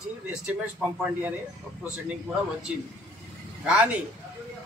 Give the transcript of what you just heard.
Estimates పంపండి అని proceeding కూడా వచ్చింది. కానీ